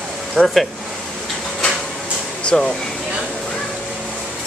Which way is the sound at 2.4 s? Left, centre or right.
Centre.